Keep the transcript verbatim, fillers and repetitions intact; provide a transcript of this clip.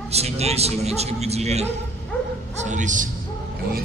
ისევ და ისევ რაც შეგვიძლია ეს არის.